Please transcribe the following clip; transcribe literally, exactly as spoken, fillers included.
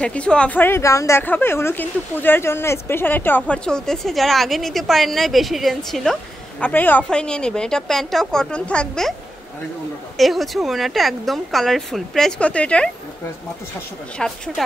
কিছু অফারের গাউন দেখাবো, এগুলো কিন্তু পূজার জন্য স্পেশাল একটা অফার চলতেছে। যারা আগে নিতে পারেন নাই, বেশি রেঞ্জ ছিল, আপনারা এই অফারে নিয়ে নেবেন। এটা প্যান্টটাও কটন থাকবে। এ হচ্ছে ওড়নাটা, একদম কালারফুল। প্রাইস কত এটার? মাত্র সাতশো টাকা। সাতশো টাকা।